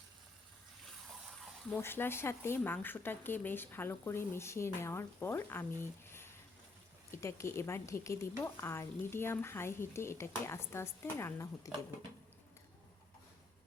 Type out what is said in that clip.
মশলার সাথে মাংসটাকে বেশ ভালো করে মিশিয়ে নেওয়ার পর আমি এটাকে এবার ঢেকে দিব আর মিডিয়াম হাই হিটে এটাকে আস্তে আস্তে রান্না হতে দেব।